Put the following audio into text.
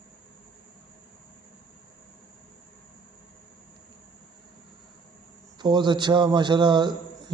बहुत अच्छा माशाल्लाह।